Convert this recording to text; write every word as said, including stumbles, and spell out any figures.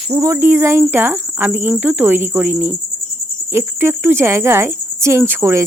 পুরো ডিজাইনটা আমি কিন্তু তৈরি করিনি, একটু একটু জায়গায় চেঞ্জ করে।